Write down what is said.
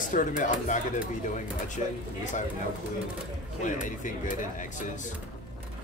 Tournament I'm not gonna be doing much in because I have no clue what anything good in X is.